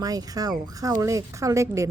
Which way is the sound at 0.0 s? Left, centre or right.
Centre.